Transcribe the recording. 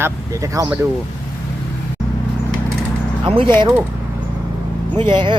ครับ เดี๋ยวจะเข้ามาดู เอามือแย่ลูก มือแย่เออ